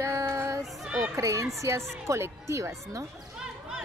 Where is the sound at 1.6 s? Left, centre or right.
Right.